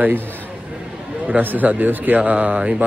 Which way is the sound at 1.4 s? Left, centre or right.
Right.